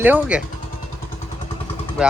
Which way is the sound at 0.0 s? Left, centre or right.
Centre.